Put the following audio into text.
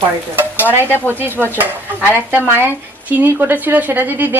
কড়াইটা 25 বছর। আর একটা মায়ের চিনির কোটো ছিল, সেটা যদি।